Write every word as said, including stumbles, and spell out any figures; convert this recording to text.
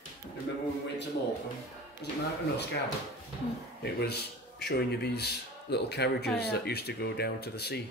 Remember when we went to Morecambe? Was it Mark? No, Scarborough. Mm. It was showing you these little carriages Oh, yeah. that used to go down to the sea.